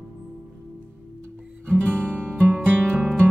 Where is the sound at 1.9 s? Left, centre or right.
Right.